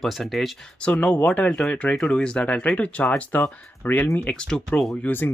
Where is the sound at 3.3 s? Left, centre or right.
Left.